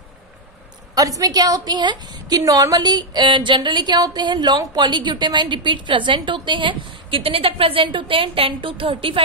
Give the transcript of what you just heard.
और इसमें क्या होती है कि नॉर्मली जनरली क्या होते हैं, लॉन्ग पॉलीग्लूटामाइन रिपीट प्रेजेंट होते हैं। कितने तक प्रेजेंट होते हैं, 10 to 35।